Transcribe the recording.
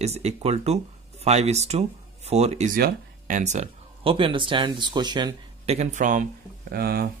Is equal to 5:4 is your answer. Hope you understand this question taken from.